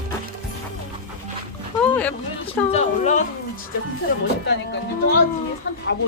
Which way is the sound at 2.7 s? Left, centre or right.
Left.